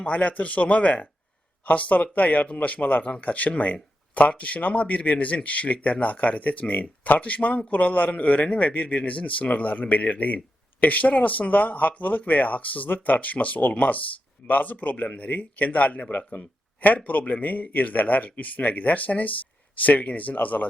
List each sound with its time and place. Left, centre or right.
0.0 s a man's voice: left